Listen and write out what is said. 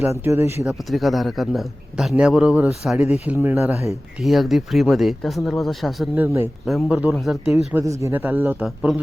अंत्योदय शिधापत्रिका धारकांना धान्याबरोबरच साडी देखील मिळणार आहे, तीही अगदी फ्रीमध्ये. त्या संदर्भाचा शासन निर्णय नोव्हेंबर 2023 मध्येच घेण्यात आलेला होता, परंतु.